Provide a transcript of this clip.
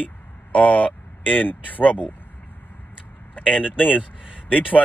are in trouble. And the thing is, they try.